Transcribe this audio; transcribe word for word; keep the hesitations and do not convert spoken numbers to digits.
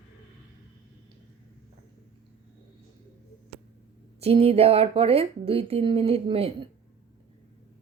চিনি দেওয়ার পরে দুই তিন মিনিট।